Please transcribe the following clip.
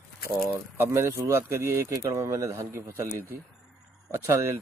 और अब मैंने शुरुआत करी है, 1 एकड़ में मैंने धान की फसल ली थी, अच्छा रिजल्ट।